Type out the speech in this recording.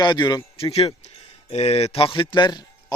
Ediyorum. Çünkü taklitler.